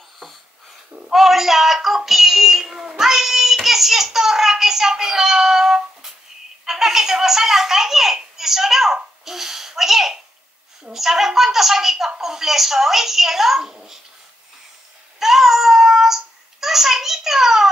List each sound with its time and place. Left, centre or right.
1.1 s child singing: centre
6.6 s a child's voice: centre
15.1 s babbling: centre